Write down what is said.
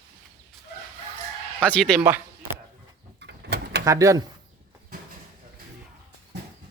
ภาษีเต็มบ่ ขาดเดือน